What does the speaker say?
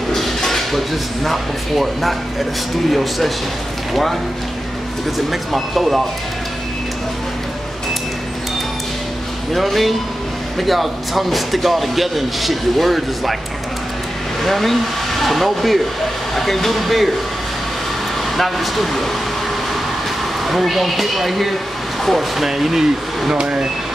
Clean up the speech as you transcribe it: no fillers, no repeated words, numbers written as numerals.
But just not before, not at a studio session. Why? Because it makes my throat out. You know what I mean? Make y'all tongue stick all together and shit. Your words is like, you know what I mean? So no beer. I can't do the beer. Not in the studio. And what we're gonna get right here, of course, man, you need, you know what I mean?